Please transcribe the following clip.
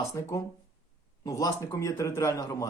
Власником, ну, власником є територіальна громада.